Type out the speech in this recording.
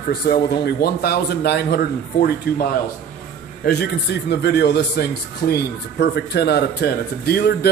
For sale with only 1,942 miles. As you can see from the video, this thing's clean. It's a perfect 10 out of 10. It's a dealer.